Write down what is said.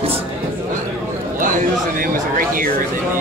Was, and it was right here. And then.